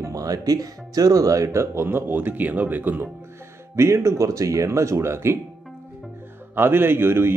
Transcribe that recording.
മാറ്റി ചെറുതായിട്ട് ഒന്ന് ഒതുക്കി അങ്ങ് വെക്കുന്നു. വീണ്ടും കുറച്ച് എണ്ണ ചൂടാക്കി അതിലേക്ക് ഒരു